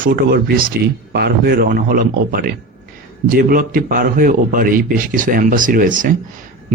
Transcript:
Foot over ব্রিজটি পার হয়ে রওনা হলাম ওপারে। যে ব্লকটি পার হয়ে ওপারেই বেশ কিছু এম্বাসি রয়েছে।